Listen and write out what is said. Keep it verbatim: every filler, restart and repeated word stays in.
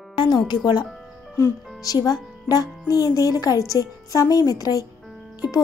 ഞാൻ നോക്കിക്കോളാം. ഉം, ശിവ ഡാ, നീ എന്തേലും കഴിച്ചേ. സമയം എത്രയായി ഇപ്പോൾ?